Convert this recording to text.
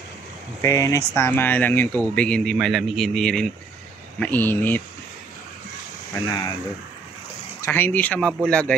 In fairness, tama lang yung tubig, hindi malamig, hindi rin mainit. Panalo. Tsaka hindi siya mabula, guys.